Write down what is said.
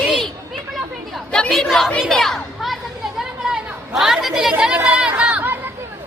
People of India. The people of India. ഭാരതത്തിലെ ജനങ്ങളായ നാം. ഭാരതത്തിലെ ജനങ്ങളായ നാം.